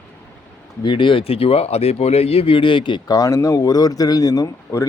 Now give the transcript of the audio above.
Video എത്തിക്കുക. അതേപോലെ ഈ വീഡിയോയ്ക്ക് കാണുന്ന ഓരോരുത്തരിൽ നിന്നും ഒരു